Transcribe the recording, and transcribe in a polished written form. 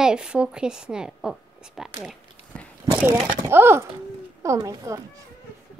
Out of focus now. Oh, it's back there. See that? Oh! Oh my god.